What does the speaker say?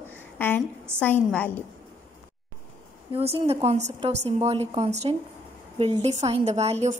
and sign value. Using the concept of symbolic constant, we'll define the value of